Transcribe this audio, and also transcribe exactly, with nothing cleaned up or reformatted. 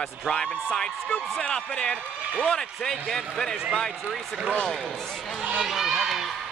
Tries to drive inside, scoops it up and in. What a take and finish by Teresa Coles. I remember Heather.